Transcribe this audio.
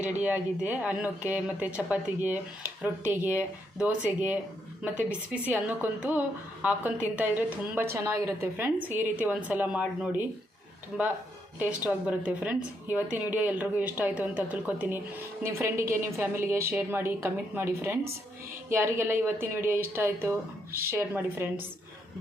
ರೆಡಿಯಾಗಿದೆ. ಅನ್ನಕ್ಕೆ ಮತ್ತು ಚಪಾತಿಗೆ, ರೊಟ್ಟಿಗೆ, ದೋಸೆಗೆ ಮತ್ತು ಬಿಸಿ ಬಿಸಿ ಅನ್ನಕ್ಕಂತೂ ಹಾಕ್ಕೊಂಡು ತಿಂತಾಯಿದ್ರೆ ತುಂಬ ಚೆನ್ನಾಗಿರುತ್ತೆ ಫ್ರೆಂಡ್ಸ್. ಈ ರೀತಿ ಒಂದು ಸಲ ಮಾಡಿ ನೋಡಿ, ತುಂಬ ಟೇಸ್ಟಾಗಿ ಬರುತ್ತೆ ಫ್ರೆಂಡ್ಸ್. ಇವತ್ತಿನ ವಿಡಿಯೋ ಎಲ್ರಿಗೂ ಇಷ್ಟ ಆಯಿತು ಅಂತ ತಿಳ್ಕೊತೀನಿ. ನಿಮ್ಮ ಫ್ರೆಂಡಿಗೆ, ನಿಮ್ಮ ಫ್ಯಾಮಿಲಿಗೆ ಶೇರ್ ಮಾಡಿ, ಕಮೆಂಟ್ ಮಾಡಿ ಫ್ರೆಂಡ್ಸ್. ಯಾರಿಗೆಲ್ಲ ಇವತ್ತಿನ ವಿಡಿಯೋ ಇಷ್ಟ ಆಯಿತು, ಶೇರ್ ಮಾಡಿ ಫ್ರೆಂಡ್ಸ್.